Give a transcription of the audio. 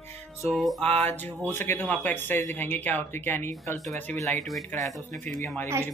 सो आज हो सके तो हम आपको एक्सरसाइज दिखाएंगे क्या होती है क्या नहीं। कल तो वैसे भी लाइट वेट कराया था उसने, फिर भी हमारी मेरी।